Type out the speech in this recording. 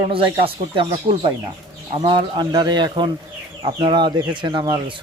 অনুযায়ী কাজ করতে আমরা কুল পাই না। আমার আন্ডারে এখন আপনারা দেখেছেন আমার।